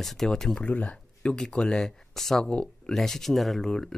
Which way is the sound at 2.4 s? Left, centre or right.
Centre.